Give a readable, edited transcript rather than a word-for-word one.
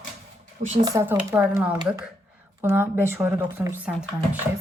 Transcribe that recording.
Bu şinisel tavuklardan aldık. Buna 5 euro 93 cent vermişiz.